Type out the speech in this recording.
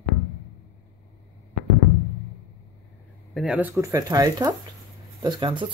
Wenn ihr alles gut verteilt habt, das Ganze